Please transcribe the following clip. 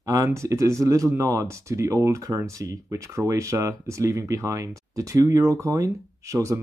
And it is a little nod to the old currency which Croatia is leaving behind. The €2 coin shows a